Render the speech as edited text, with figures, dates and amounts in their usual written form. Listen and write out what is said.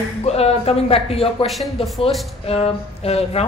Coming back to your question, the first round.